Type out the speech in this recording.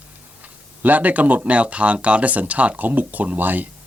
และได้กำหนดแนวทางการได้สัญชาติของบุคคลไว้